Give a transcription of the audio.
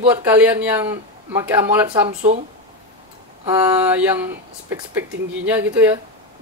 Buat kalian yang pakai AMOLED Samsung yang spek-spek tingginya gitu ya,